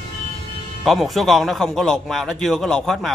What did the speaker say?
Có một số con nó không có lột màu, nó chưa có lột hết màu.